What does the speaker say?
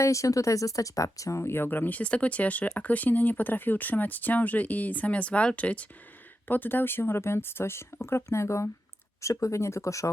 Się tutaj zostać babcią i ogromnie się z tego cieszy, a ktoś inny nie potrafi utrzymać ciąży i zamiast walczyć, poddał się, robiąc coś okropnego. W przypływie nie tylko szoku.